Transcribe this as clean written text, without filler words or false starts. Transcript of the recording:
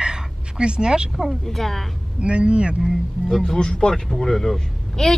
Вкусняшку? Да. Да нет. Да ты лучше в парке погуляй, Леш. Я.